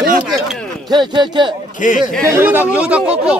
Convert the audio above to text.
개. 개 여기다 꺾어.